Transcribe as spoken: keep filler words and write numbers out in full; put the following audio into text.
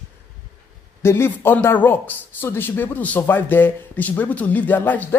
They live under rocks. So they should be able to survive there. They should be able to live their lives there.